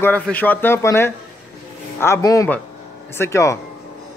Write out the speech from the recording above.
Agora fechou a tampa, né? A bomba. Essa aqui, ó.